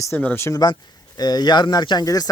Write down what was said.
İstemiyorum. Şimdi ben yarın erken gelirsem.